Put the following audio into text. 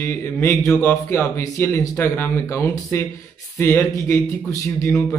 Make joke of के official Instagram account से share की गई थी कुछ ही दिनों।